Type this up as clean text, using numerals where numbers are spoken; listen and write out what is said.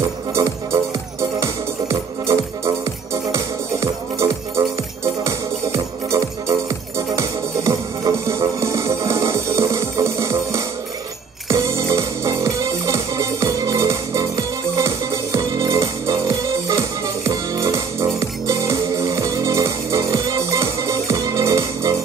(no speech)